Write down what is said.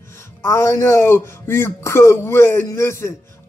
I know we could win. Listen,